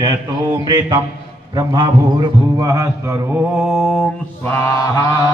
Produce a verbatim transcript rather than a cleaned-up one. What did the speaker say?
सोमृतं ब्रह्म भूर्भुवः स्वरों स्वाहा।